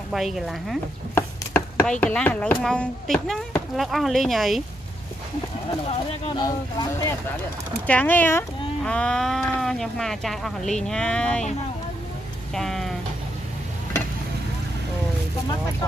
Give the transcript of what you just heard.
3កន្លះហ៎3កន្លះឥឡូវម៉ោងតិចហ្នឹងឥឡូវអស់លេងហើយ អញ្ចឹងឯងហ៎អូខ្ញុំមកចាយអស់លីងហើយចាអូយ។